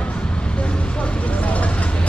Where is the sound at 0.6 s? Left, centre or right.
Left.